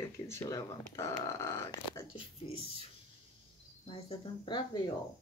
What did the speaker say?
Aqui, deixa eu levantar, que tá difícil. Mas tá dando pra ver, ó.